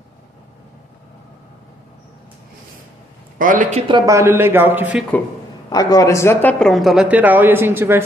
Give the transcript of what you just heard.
Olha que trabalho legal que ficou. Agora já tá pronta a lateral e a gente vai